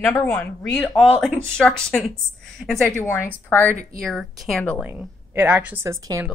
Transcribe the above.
Number 1, read all instructions and safety warnings prior to ear candling. It actually says candling.